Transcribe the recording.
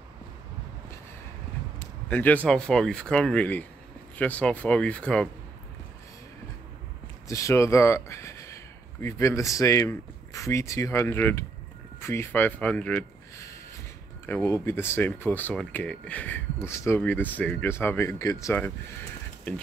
And just how far we've come, really. Just how far we've come. To show that we've been the same pre-200, pre-500, and we'll be the same post 1K. We'll still be the same, just having a good time.